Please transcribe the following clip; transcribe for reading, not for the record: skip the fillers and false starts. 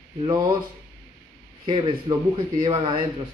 Los jebes, los bujes que llevan adentro.